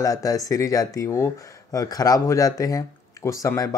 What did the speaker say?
आता है, सीरीज आती है, वो ख़राब हो जाते हैं कुछ समय बाद।